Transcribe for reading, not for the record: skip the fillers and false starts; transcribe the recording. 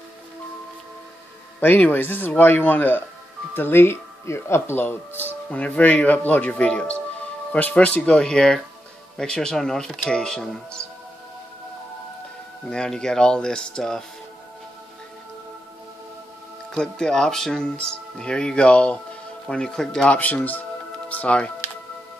But anyways, this is why you want to delete your uploads whenever you upload your videos. Of course, first you go here, make sure it's on notifications. And now you get all this stuff. Click the options, and here you go. When you click the options, sorry.